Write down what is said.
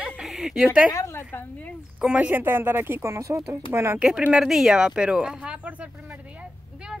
¿Y usted? Carla también. ¿Cómo se siente de andar aquí con nosotros? Bueno, aunque es primer día, va, pero... Ajá, por ser primer día.